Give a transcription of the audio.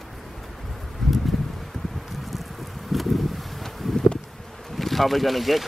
Probably gonna get